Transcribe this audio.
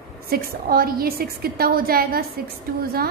6 और ये 6 कितना हो जाएगा, 6 2 ज़ा।